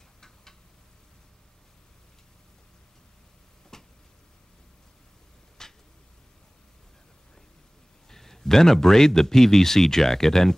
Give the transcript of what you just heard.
Then abrade the PVC jacket and